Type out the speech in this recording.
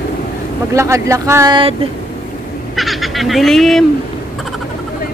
Maglakad-lakad. Ang dilim.